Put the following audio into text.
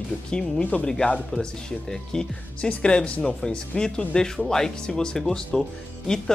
Aqui. Muito obrigado por assistir até aqui. Se inscreve se não for inscrito, deixa o like se você gostou e